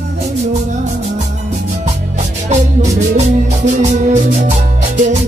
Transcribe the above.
De llorar, él no merece.